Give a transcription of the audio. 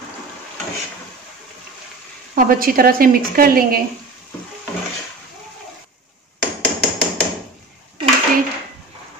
अब अच्छी तरह से मिक्स कर लेंगे। इसे।